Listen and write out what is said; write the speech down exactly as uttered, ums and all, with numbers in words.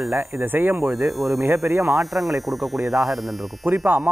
இதை செய்யும் பொழுது ஒரு மிகப்பெரிய மாற்றங்களை கொடுக்கக்கூடியதாக இருந்துருக்கும். குறிப்பாக அம்மா.